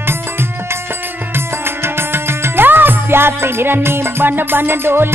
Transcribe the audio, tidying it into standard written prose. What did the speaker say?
या प्यास हिरनी बन बन डोले।